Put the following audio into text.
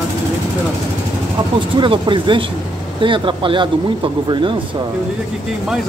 De recuperação. A postura do presidente tem atrapalhado muito a governança? Eu diria que quem mais